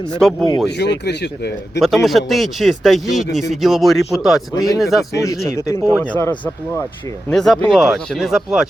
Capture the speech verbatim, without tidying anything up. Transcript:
З тобою. Що ви кричите? Дитина у Тому що ти вас честь та гідність і дитинка? ділової репутації, ти її не Маленька заслужив, ти поняв? Дитинка от зараз заплаче. Не заплаче, не заплаче.